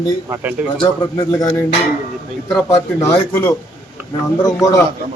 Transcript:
ప్రజాప్రతినిధులు కానివ్వండి, ఇతర పార్టీ నాయకులు, మేమందరం కూడా.